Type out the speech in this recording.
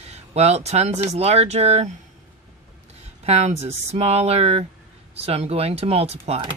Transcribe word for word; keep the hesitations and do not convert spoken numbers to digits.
Well, tons is larger, pounds is smaller, so I'm going to multiply.